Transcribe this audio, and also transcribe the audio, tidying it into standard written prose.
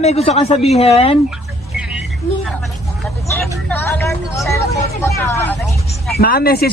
May gusto kang sabihin? Ma'am, message.